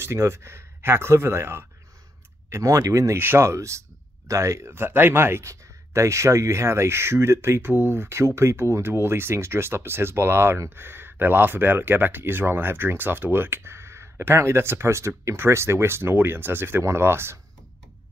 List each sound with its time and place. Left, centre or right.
0.0 s speech: right
2.5 s speech: right
3.2 s speech: right